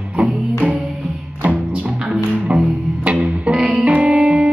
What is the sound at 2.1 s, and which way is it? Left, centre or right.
Music, right.